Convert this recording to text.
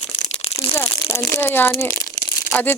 Güzel. Bence yani adet.